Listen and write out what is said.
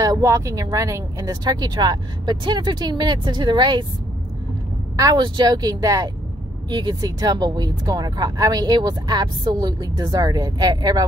Walking and running in this turkey trot. But 10 or 15 minutes into the race, I was joking that you could see tumbleweeds going across. I mean, it was absolutely deserted. Everybody